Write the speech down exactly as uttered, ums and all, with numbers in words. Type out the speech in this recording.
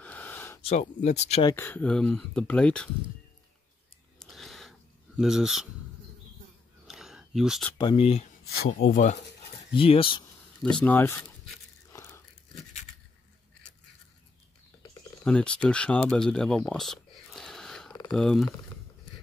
So let's check um, the blade. This is used by me for over years, this knife, and it's still sharp as it ever was. Um,